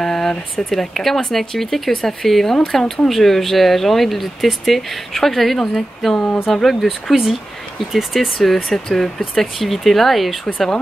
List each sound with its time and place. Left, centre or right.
0.0 s a sound: centre
0.7 s speech: centre
6.1 s speech: left
6.4 s speech: centre
8.6 s speech: centre